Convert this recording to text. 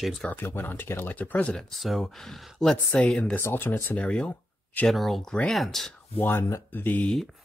James Garfield went on to get elected president. So let's say in this alternate scenario, General Grant won the